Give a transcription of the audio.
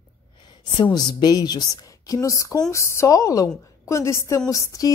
São os beijos que nos consolam quando estamos tristes.